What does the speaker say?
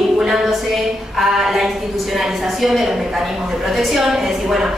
Vinculándose a la institucionalización de los mecanismos de protección, es decir, bueno,